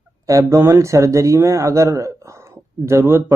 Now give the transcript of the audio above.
Abdominal surgery में अगर ज़रूरत।